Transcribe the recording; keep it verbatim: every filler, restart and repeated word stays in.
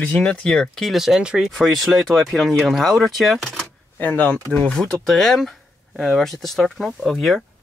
Jullie zien het hier, keyless entry. Voor je sleutel heb je dan hier een houdertje. En dan doen we voet op de rem. Uh, waar zit de startknop? Oh, hier.